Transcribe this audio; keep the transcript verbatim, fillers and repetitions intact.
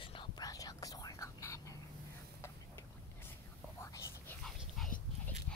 No Project Sorghum.